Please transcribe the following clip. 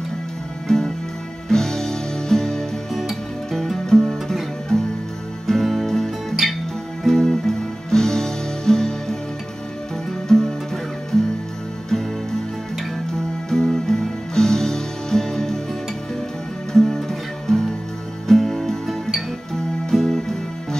(no speech)